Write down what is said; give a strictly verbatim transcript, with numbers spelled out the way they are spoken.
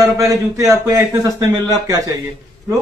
रुपए के जूते आपको यहाँ इतने सस्ते मिल रहे हैं, आप क्या चाहिए। लोग।